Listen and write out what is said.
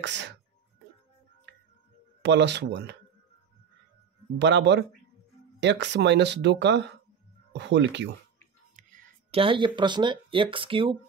X plus 1 बराबर x minus 2 का whole cube. क्या है ये प्रश्न है? X cube.